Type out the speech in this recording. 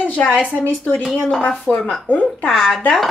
Já essa misturinha numa forma untada.